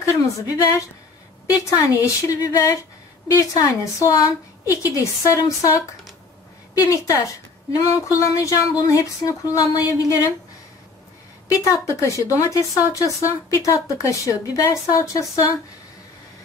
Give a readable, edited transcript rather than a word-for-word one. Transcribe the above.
Kırmızı biber, bir tane yeşil biber, bir tane soğan, 2 diş sarımsak, bir miktar limon kullanacağım. Bunun hepsini kullanmayabilirim. Bir tatlı kaşığı domates salçası, bir tatlı kaşığı biber salçası.